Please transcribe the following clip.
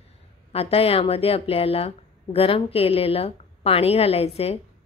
आता यामध्ये आपल्याला गरम केलेलं पाणी घालायचे.